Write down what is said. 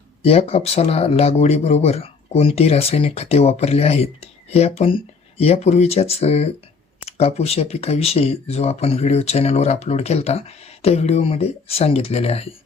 या कापसाला लागवडीबरोबर कोणती रासायनिक खते वापरली आहेत हे आपण यापूर्वीच्याच कापूस या पिकाविषयी जो आपण व्हिडिओ चॅनलवर अपलोड केला होता त्या व्हिडिओमध्ये सांगितलेले आहे.